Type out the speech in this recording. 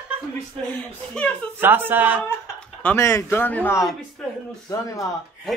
Fuj, vy jste hnusní. Zase! Mami, kdo na mě má? Fuj, vy jste hnusní. Kdo na mě má? Hej.